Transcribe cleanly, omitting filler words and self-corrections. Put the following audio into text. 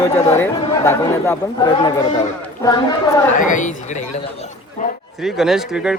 व्हिडिओच्याद्वारे दाखवण्याचा आपण प्रयत्न करत आहोत. श्री गणेश क्रिकेट.